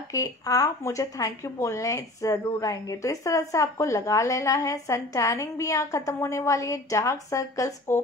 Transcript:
कि आप मुझे thank you बोलने ज़रूर आएंगे। तो इस तरह से आपको लगा लेना है। सन टैनिंग भी यहाँ ख़त्म होने वाली है, डार्क सर्कल्स।